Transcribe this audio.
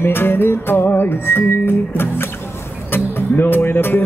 Me in it all your secrets, knowing a bit.